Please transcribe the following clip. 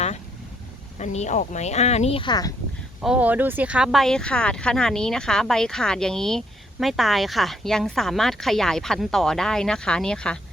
อันนี้ออกไหมนี่ค่ะ โอ้ดูสิคะใบขาดขนาดนี้นะคะ ใบขาดอย่างนี้ไม่ตายค่ะ ยังสามารถขยายพันธุ์ต่อได้นะคะนี่ค่ะ